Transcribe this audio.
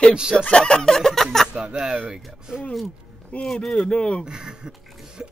Shut up and making this time. There we go. Oh dear, no.